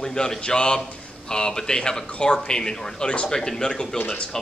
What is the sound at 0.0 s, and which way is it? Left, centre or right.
Speech, centre.